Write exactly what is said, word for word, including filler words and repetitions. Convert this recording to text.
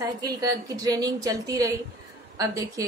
Cycle का की training चलती रही। अब देखिए।